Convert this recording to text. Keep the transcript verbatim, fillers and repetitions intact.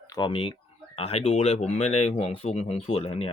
ก็มีอ่ะให้ดูเลยผมไม่ได้ห่วงซุงห่วงสูตรแล้วเนี่ย